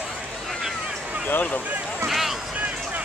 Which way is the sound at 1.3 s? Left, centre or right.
Left.